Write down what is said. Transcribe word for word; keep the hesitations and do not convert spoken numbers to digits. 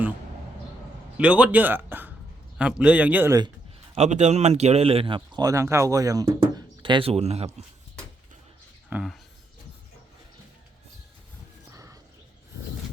เหลือโคตรเยอะอะ ครับเหลืออย่างเยอะเลย เอาไปเติมน้ำมันเกียวได้เลยนะครับข้อทางเข้าก็ยังแท้ศูนย์นะครับ อ่า